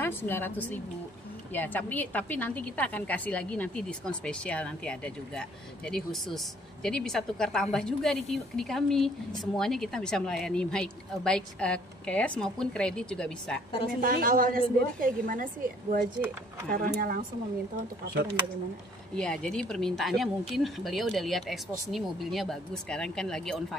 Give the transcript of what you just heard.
900.000. Ya, tapi nanti kita akan kasih lagi nanti diskon spesial nanti ada juga. Jadi khusus. Jadi bisa tukar tambah juga di kami. Semuanya kita bisa melayani baik cash maupun kredit juga bisa. Permintaan awalnya sendiri kayak gimana sih, Bu Haji? Caranya langsung meminta untuk apa dan bagaimana? Ya, jadi permintaannya mungkin beliau udah lihat ekspos ini mobilnya bagus, sekarang kan lagi on fire.